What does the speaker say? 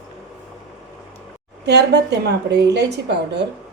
ત્યારબાદ તેમાં આપણે ઇલાયચી પાવડર.